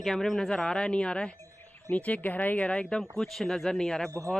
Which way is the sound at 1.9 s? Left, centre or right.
Left.